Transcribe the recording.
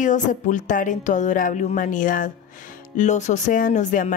Sepultar en tu adorable humanidad los océanos de